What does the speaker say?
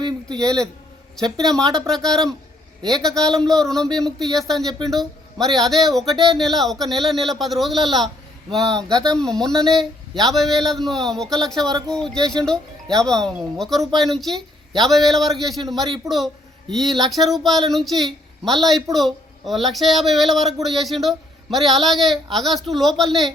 విముక్తి చేయలేదు. చెప్పిన మాట ప్రకారం ఏకకాలంలో రుణం విముక్తి చేస్తా అని చెప్పిండు. మరి అదే ఒకటే నెల, ఒక నెల నెల 10 రోజులల్లా గతం మొన్ననే 50,000 1 లక్ష వరకు చేసిండు. 1 రూపాయి నుంచి 50,000 వరకు చేసిండు. మరి ఇప్పుడు ఈ 1,00,000 రూపాయల నుంచి మళ్ళీ ఇప్పుడు 1,50,000 వరకు కూడా చేసిండు. మరి అలాగే ఆగస్టు లోపలనే.